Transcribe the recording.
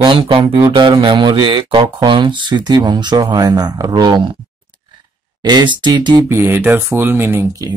কোন computer memory কখন স্মৃতিভ্রংশ হয় না? রোম। HTTP এটার ফুল মিনিং কি?